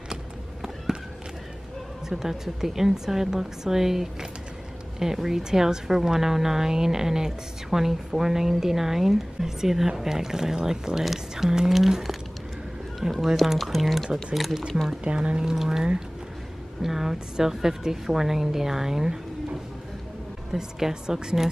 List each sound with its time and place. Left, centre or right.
2.0 s a woman's voice: centre
13.0 s a woman's voice: centre
13.6 s a woman's voice: centre
15.0 s speech: right
15.5 s a woman's voice: centre
20.5 s a woman's voice: centre